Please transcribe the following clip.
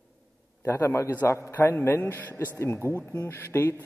Der hat einmal gesagt, kein Mensch ist im Guten stet.